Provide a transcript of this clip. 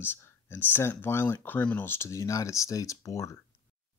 And sent violent criminals to the United States border.